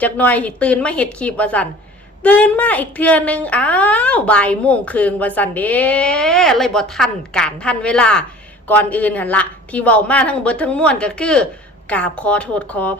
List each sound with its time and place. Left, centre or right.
0.0 s speech: centre